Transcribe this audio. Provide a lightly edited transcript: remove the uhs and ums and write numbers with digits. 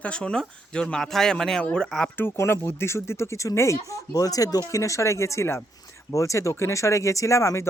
শোনো যে ওর মাথায় মানে ওর আপ টু কোনো বুদ্ধি শুদ্ধি তো কিছু নেই। বলছে দক্ষিণেশ্বরে গেছিলাম, বলছে দক্ষিণেশ্বরে গেছিলাম আমি।